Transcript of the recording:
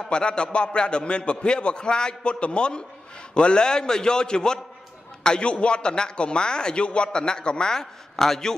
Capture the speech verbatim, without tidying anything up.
បរិត្តរបស់ព្រះដ៏មានពភា វាខ្លាចពុទ្ធមន្ត វាលែងមកយកជីវិតអាយុវឌ្ឍនកុមារ អាយុវឌ្ឍនកុមារ អាយុ។